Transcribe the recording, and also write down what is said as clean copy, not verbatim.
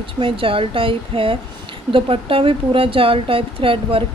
में जाल टाइप है। दुपट्टा भी पूरा जाल type thread work.